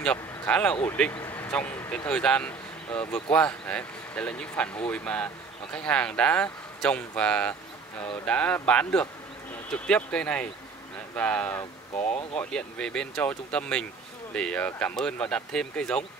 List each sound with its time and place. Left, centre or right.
0.0 s speech: centre